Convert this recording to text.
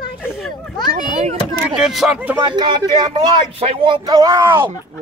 You did something to my goddamn lights. They won't go out.